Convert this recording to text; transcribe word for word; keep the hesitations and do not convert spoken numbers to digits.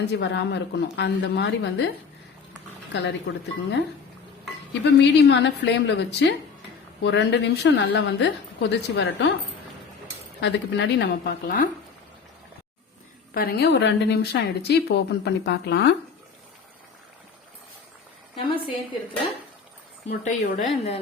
வராமல் இருக்கணும். அந்த மாதிரி வந்து கலரி கொடுத்துக்குங்க. இப்போ மீடியமான ஃப்ளேமில் வச்சு ஒரு ரெண்டு நிமிஷம் நல்லா வந்து கொதிச்சு வரட்டும். அதுக்கு பின்னாடி நம்ம பார்க்கலாம். பாருங்க, ஒரு ரெண்டு நிமிஷம் ஆயிடுச்சு. இப்போ ஓப்பன் பண்ணி பார்க்கலாம். நம்ம சேர்த்து இருக்கிற முட்டையோட இந்த.